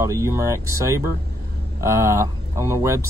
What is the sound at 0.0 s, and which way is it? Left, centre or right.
Speech, centre.